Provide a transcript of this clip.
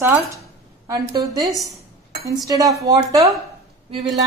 Salt, and to this, instead of water, we will